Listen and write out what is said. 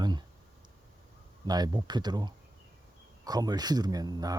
나의 목표대로 검을 휘두르면.